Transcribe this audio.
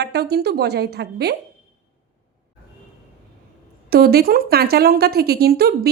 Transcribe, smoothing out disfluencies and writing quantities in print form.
কিন্তু বজায় থাকবে। তো দেখুন, কাঁচা লঙ্কা থেকে কিন্তু